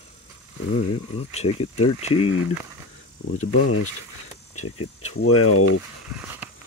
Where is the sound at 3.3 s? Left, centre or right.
Left.